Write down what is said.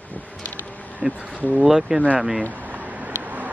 It's looking at me.